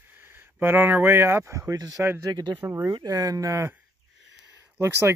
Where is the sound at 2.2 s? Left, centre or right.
Right.